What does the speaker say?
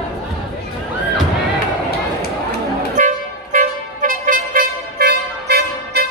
(no speech)